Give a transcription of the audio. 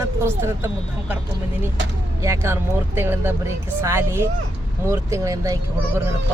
ತೋರಿಸ್ತೀನಿ ಅಂತ ಮುದ್ದಾಮ್ ಕರ್ಕೊಂಬಂದೀನಿ. ಯಾಕಂದ್ರೆ 3 ತಿಂಗಳಿಂದ ಬರೀ ಈಕಿ ಸಾಲಿ, 3 ತಿಂಗಳಿಂದ ಈಕಿ ಹುಡುಗರು.